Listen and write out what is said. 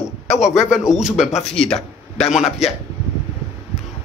Ɛwɔ Reverend Owusu Bempah fie da. Diamond Appiah.